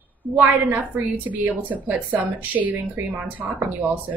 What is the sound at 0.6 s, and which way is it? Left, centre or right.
Speech, right.